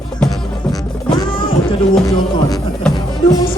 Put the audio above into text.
ได้ ผมจะดูวงโยก่อน ดู